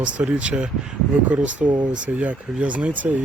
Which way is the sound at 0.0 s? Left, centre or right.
Right.